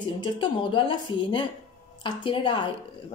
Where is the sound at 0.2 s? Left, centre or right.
Centre.